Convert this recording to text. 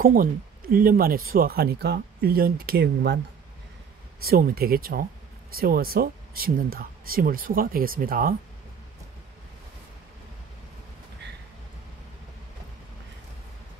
콩은 1년 만에 수확하니까 1년 계획만 세우면 되겠죠. 세워서 심는다. 심을 수가 되겠습니다.